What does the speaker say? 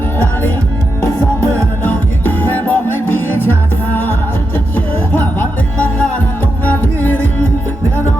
ดาลิงสองมือน้องอีกแม่บอกให้พี่ชาชา ผ้าบาดเด็กบางลาตรงงานที่ริมเนื้อน้อง